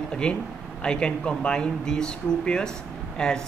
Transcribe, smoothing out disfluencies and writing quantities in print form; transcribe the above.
Again, I can combine these two pairs as